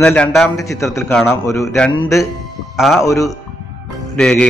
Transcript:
എന്നാൽ രണ്ടാമത്തെ ചിത്രത്തിൽ കാണാം ഒരു 2 ആ ഒരു രേഖയിൽ.